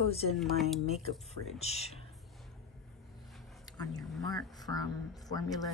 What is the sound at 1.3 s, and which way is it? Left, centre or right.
Speech, centre.